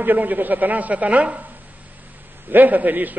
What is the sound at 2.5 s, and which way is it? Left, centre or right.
Speech, right.